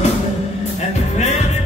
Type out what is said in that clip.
And